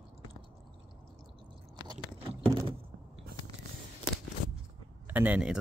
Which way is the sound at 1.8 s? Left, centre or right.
Centre.